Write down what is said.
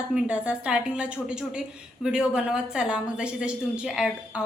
मिनिटाचा स्टार्टिंगला छोटे छोटे व्हिडिओ बनवत चला. मग जशी जशी तुमची ॲड.